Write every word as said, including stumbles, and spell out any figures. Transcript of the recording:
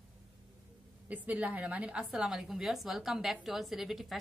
বিসমিল্লাহির রহমানির রহিম। আসসালামু আলাইকুম viewers, welcome back to all celebrity.